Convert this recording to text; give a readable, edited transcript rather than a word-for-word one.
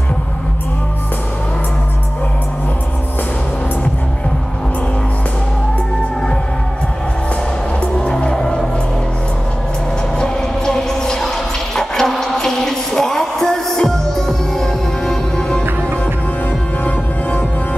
Это все.